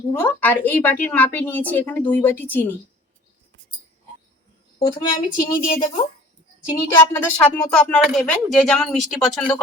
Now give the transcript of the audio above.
গুঁড়ো, আর এই বাটির মাপে নিয়েছি এখানে 2 বাটি চিনি। প্রথমে আমি চিনি দিয়ে দেব। চিনিটা আপনাদের স্বাদ মতো আপনারা দেবেন, যে যেমন মিষ্টি পছন্দ।